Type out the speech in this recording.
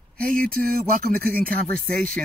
Hey YouTube, welcome to Cooking Conversation.